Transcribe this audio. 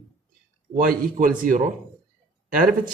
Y equal 0. عرفت.